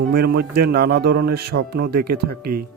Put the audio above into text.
ঘুমের মধ্যে নানা ধরনের স্বপ্ন দেখে থাকি।